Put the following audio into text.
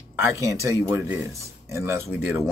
I can't tell you what it is unless we did a